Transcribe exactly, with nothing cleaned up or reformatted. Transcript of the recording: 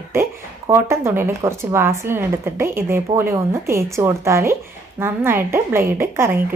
Cotton തുണിയിൽ കുറച്ച് Vaseline എടുത്തിട്ട് ഇതേപോലെ ഒന്ന് തേച്ച് കൊടുത്താൽ നന്നായിട്ട് ബ്ലേഡ് കറങ്ങി.